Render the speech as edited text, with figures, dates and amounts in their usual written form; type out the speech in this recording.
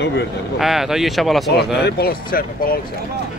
Hə, da yekə balası var da. Balası çəkmə, balalı çəkmə.